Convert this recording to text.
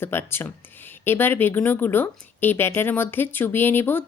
পারছো। এবার বেগুনগুলো এই ব্যাটারের মধ্যে চুবিয়ে নিব।